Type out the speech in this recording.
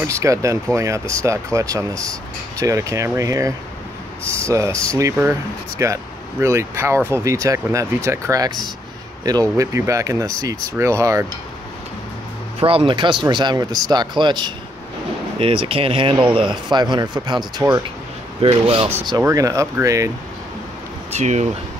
I just got done pulling out the stock clutch on this Toyota Camry here. It's a sleeper. It's got really powerful VTEC. When that VTEC cracks, it'll whip you back in the seats real hard. Problem the customer's having with the stock clutch is it can't handle the 500 foot-pounds of torque very well. So we're gonna upgrade to